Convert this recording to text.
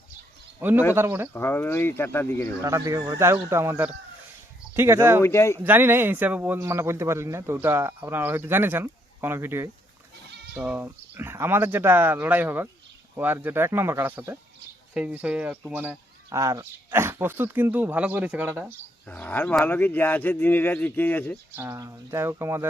অন্য কথার পরে। হ্যাঁ, ওই টাটার দিকে রে। টাটার দিকে পড়ে। যাই হোক, ওটা আমাদের ঠিক আছে। ওইটাই। জানি না এই হিসাবে মানে বলতে পারলি না, তো ওটা আপনারা হয়তো জানেছেন কোনো ভিডিওয়। তো আমাদের যেটা লড়াই হবে ও আর যেটা 1 নম্বর কাড়ার সাথে, সেই বিষয়ে একটু মানে আর প্রস্তুত কিন্তু ভালো করেছে কাড়াটা। আর ভালো কি যা আছে দিনে রাত একেই আছে। যাই হোক আমাদের।